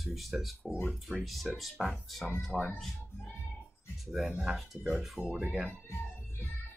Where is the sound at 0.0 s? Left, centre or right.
Centre.